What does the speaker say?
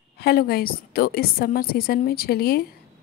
Hello guys, तो इस summer season में चलिए।